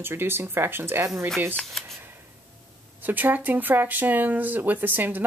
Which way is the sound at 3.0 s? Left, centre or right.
Right.